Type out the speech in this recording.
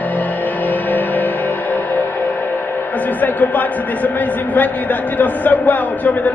As we say goodbye to this amazing venue that did us so well during the